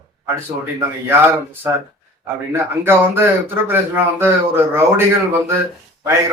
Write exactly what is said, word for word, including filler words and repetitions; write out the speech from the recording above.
அடிச்சு ஒட்டியிருந்தாங்க, யார் அந்த சார் அப்படின்னு. அங்க வந்து உத்தரப்பிரதேசல வந்து ஒரு ரவுடிகள் வந்து பயங்கர.